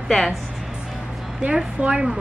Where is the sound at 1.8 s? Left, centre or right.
Right.